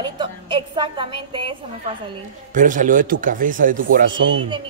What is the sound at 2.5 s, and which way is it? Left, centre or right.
A man's voice, right.